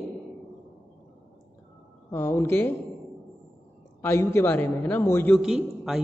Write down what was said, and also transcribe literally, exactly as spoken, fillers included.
आ, उनके आयु के बारे में, है ना, मौर्यों की आयु।